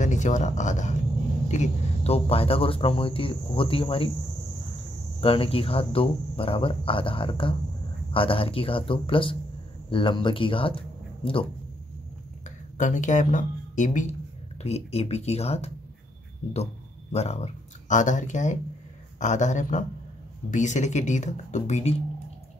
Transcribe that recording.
नीचे वाला आधार, ठीक है। तो पाइथागोरस प्रमेय होती है हमारी कर्ण की घात 2 बराबर आधार की घात 2 प्लस लंब की घात 2। कर्ण क्या है अपना AB, तो ये AB की घात 2 बराबर आधार क्या है, आधार है अपना B से लेके D तक, तो BD।